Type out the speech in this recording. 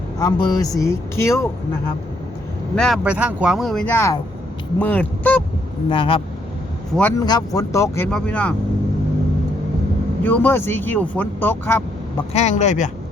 อำเภอสีคิ้วนะครับ แนมไปทางขวามือวิญญามืดตึ๊บนะครับ ฝนครับฝนตกเห็นไหมพี่น้อง อยู่อำเภอสีคิ้วฝนตกครับ บักแห้งเลยเพี่ย